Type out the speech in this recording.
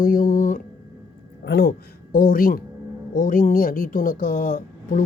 Yung ano, o-ring. O-ring niya dito naka.